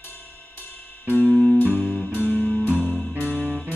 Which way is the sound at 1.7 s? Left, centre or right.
Right.